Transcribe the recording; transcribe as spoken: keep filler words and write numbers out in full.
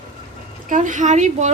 কারণ হাঁড়ি বড়।